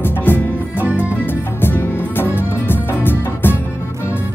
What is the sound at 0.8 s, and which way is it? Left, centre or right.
Music, right.